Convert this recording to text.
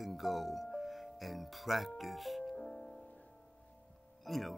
Can go and practice,